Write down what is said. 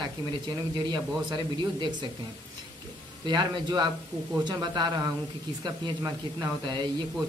ताकि मेरे चैनल के जरिए आप बहुत सारे वीडियो देख सकते हैं। तो यार मैं जो आपको क्वेश्चन बता रहा हूँ कि किसका पीएच मान कितना होता है, ये।